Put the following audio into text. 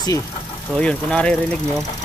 So yun, kung naririnig nyo,